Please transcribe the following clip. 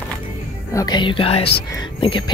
Okay, you guys, I think it